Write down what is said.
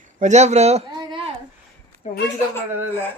மஜா ப்ரோ. மூஞ்சி தான் bro நல்லா இல்ல.